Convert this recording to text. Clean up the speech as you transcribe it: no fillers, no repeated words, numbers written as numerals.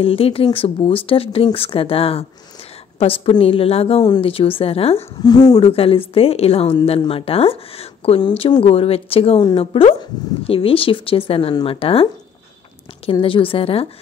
Healthy drinks, booster drinks కదా. పసుపు నీళ్ళలాగా ఉంది చూసారా, మూడు కలిస్తే ఇలా ఉందన్నమాట. కొంచెం గోరువెచ్చగా ఉన్నప్పుడు ఇవి షిఫ్ట్ చేశాను అనమాట. కింద చూసారా?